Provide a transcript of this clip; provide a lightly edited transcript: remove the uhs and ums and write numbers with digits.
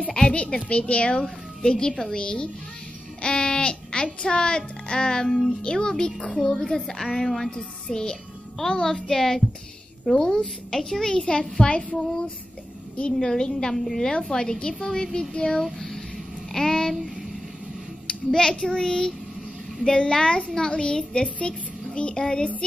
Edit the video, the giveaway, and I thought it will be cool because I want to say all of the rules. Actually, it has 5 rules in the link down below for the giveaway video, and but actually, the last not least, the sixth.